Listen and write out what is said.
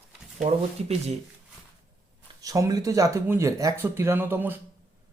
পরবর্তী পেজে সম্মিলিত জাতিপুঞ্জের 153তম।